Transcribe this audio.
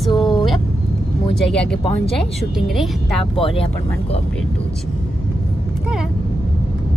Show ୟପ୍, ମୁଁ ଯାଇକି ଆଗେ ପହଞ୍ଚାଏ ସୁଟିଂରେ, ତାପରେ ଆପଣମାନଙ୍କୁ ଅପଡେଟ୍ ଦେଉଛି। ଟାଟା।